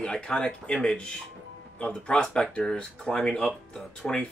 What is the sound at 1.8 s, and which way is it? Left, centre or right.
Speech, left.